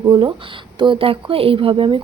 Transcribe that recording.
তো দেখো এইভাবে আমি।